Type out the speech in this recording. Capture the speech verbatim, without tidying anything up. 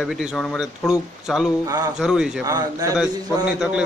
Diabetes વાળા માટે થોડુંક ચાલવું જરૂરી છે, પણ કદાચ પગની તકલીફ.